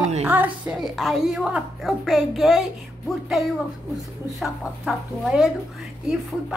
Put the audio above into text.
Achei. Aí eu peguei, botei o sapato atoleiro e fui.